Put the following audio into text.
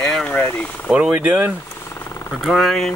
Am ready. What are we doing? We're going